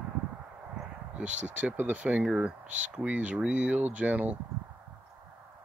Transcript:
Just the tip of the finger, squeeze real gentle.